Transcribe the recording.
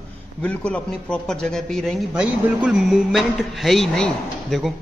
बिल्कुल अपनी प्रॉपर जगह पे ही रहेंगी भाई, बिल्कुल मूवमेंट है ही नहीं। देखो।